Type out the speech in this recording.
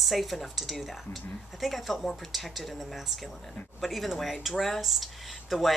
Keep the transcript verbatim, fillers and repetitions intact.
Safe enough to do that. Mm-hmm. I think I felt more protected in the masculine end. But even the way I dressed, the way